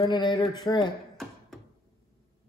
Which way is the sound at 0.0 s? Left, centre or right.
Centre.